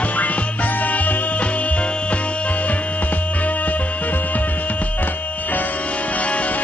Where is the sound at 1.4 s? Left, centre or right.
Left.